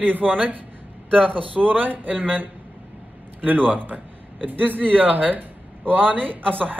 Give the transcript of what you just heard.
تليفونك تاخذ صورة المن للورقة، تدز لي إياها واني اصحح.